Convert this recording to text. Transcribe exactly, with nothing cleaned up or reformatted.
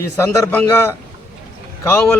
ఈ సందర్భంగా కావలి.